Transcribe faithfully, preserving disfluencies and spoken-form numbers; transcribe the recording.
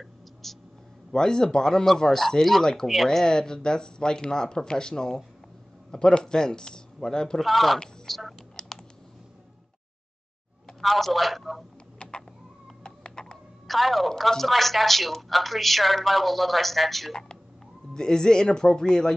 Why is the bottom of our city like red? That's like not professional. I put a fence. Why did I put a fence? Kyle's electro. Kyle, come to my statue. I'm pretty sure everybody will love my statue. Is it inappropriate? Like.